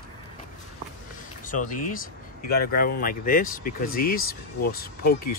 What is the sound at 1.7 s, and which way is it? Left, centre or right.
Speech, left.